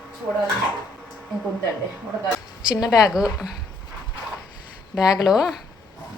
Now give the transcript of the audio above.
చూడాలి, ఇంకొద్దండి ఉడకాలి. చిన్న బ్యాగ్లో.